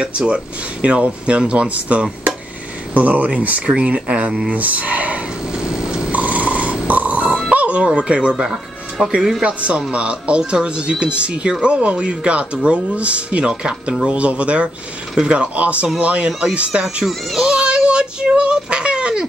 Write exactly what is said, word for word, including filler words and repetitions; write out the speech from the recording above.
Get to it, you know, and once the loading screen ends. Oh, okay, we're back. Okay, we've got some uh, altars, as you can see here. Oh, and we've got the Rose, you know, Captain Rose over there. We've got an awesome lion ice statue. Why would you open?